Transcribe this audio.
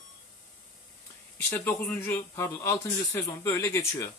İşte 9. pardon 6. sezon böyle geçiyor.